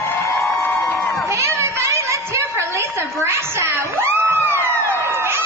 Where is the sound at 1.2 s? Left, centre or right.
Right.